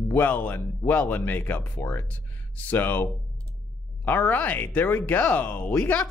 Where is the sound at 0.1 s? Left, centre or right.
Left.